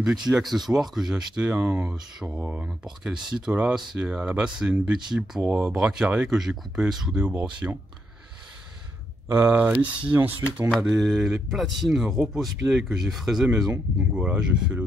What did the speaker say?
Béquille accessoire que j'ai acheté hein, sur n'importe quel site là. C'est à la base c'est une béquille pour bras carré que j'ai coupé, soudé au brossillon. Ici ensuite on a les platines repose-pied que j'ai fraisé maison. Donc voilà, j'ai fait le